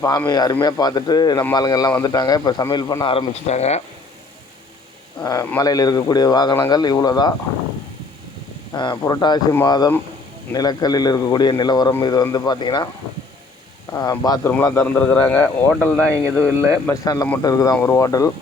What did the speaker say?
சாமி அருமையாக பார்த்துட்டு நம்ம ஆளுங்கெல்லாம் வந்துட்டாங்க. இப்போ சமையல் பண்ண ஆரம்பிச்சிட்டாங்க. மலையில் இருக்கக்கூடிய வாகனங்கள் இவ்வளோ தான். புரட்டாசி மாதம் நிலக்கல்லில் இருக்கக்கூடிய நிலவரம் இது வந்து பார்த்திங்கன்னா பாத்ரூம்லாம் திறந்துருக்குறாங்க. ஹோட்டல் தான் இங்கே எதுவும் இல்லை, பஸ் ஸ்டாண்டில் மட்டும் இருக்குதான் ஒரு ஹோட்டல்.